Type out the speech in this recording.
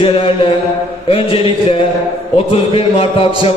Öncelikle 31 Mart akşamı.